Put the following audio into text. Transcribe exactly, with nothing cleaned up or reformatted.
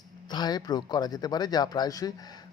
প্রয়োগ করা যেতে পারে, যা প্রায়শই।